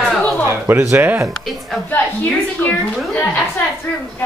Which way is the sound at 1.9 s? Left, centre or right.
Centre.